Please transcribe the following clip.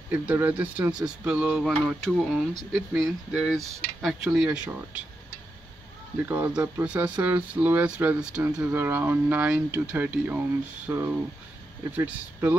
If the resistance is below 1 or 2 ohms, it means there is actually a short, because the processor's lowest resistance is around 9 to 30 ohms. So if it's below